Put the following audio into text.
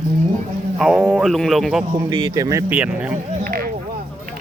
เอาลุงลงก็คุมดีแต่ไม่เปลี่ยนนะครับ